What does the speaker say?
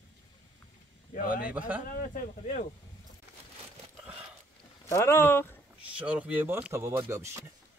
اول بخیر. بیا. شاروخ. شاروخ بیا بار تا بابات بیا بشینه.